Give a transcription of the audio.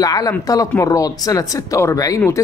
العالم 3 مرات سنة 46 و